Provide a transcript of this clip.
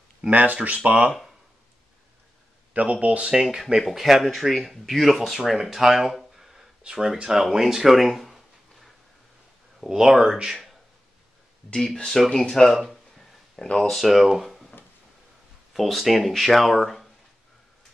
Master spa, double bowl sink, maple cabinetry, beautiful ceramic tile wainscoting, large deep soaking tub, and also full standing shower.